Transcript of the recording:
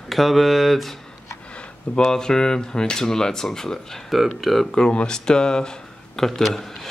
Cupboard, the bathroom. Let me turn the lights on for that. Dope, dope, got all my stuff. Got the